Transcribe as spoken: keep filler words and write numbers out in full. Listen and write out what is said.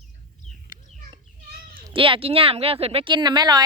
เจียกินยามก็ขึ้นไปกินนะแม่ลอย